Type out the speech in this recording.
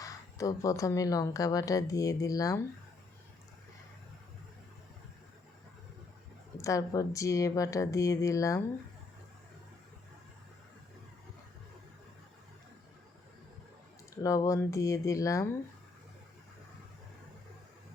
তো প্রথমে লঙ্কা বাটা দিয়ে দিলাম, তারপর জিরে বাটা দিয়ে দিলাম, লবণ দিয়ে দিলাম।